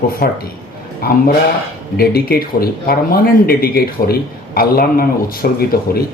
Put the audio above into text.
Property আমরা dedicate করি, permanent dedicate করি, আল্লাহর নামে উৎসর্গিত করি।